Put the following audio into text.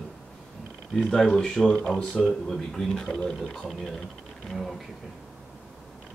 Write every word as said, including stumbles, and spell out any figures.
This dye will show ulcer, it will be green color, the cornea. Oh, okay, okay.